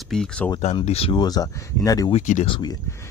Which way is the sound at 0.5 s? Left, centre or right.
Left.